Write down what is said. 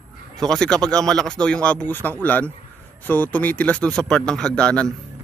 So kasi kapag malakas daw yung buhos ng ulan, so tumitilas dun sa part ng hagdanan.